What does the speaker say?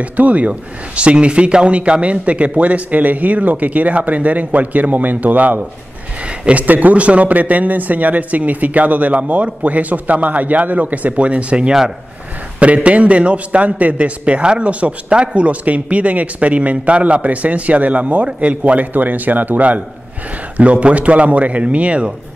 Estudio. Significa únicamente que puedes elegir lo que quieres aprender en cualquier momento dado. Este curso no pretende enseñar el significado del amor, pues eso está más allá de lo que se puede enseñar. Pretende, no obstante, despejar los obstáculos que impiden experimentar la presencia del amor, el cual es tu herencia natural. Lo opuesto al amor es el miedo.